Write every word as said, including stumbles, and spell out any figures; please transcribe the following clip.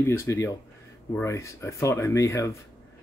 Previous video where I, I thought I may have.